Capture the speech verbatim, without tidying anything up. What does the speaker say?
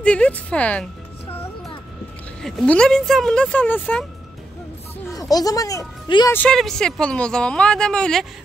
Hadi lütfen. Salla. Buna binsem, bunda sallasam. O zaman Rüya şöyle bir şey yapalım o zaman. Madem öyle.